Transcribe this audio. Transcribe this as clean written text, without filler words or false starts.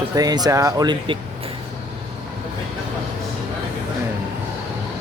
Ito tayo sa Olympic. Ayan.